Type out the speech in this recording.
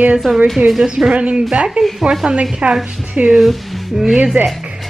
Is over here just running back and forth on the couch to music.